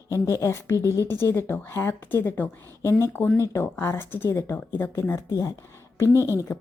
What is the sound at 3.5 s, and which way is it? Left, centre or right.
Speech, left.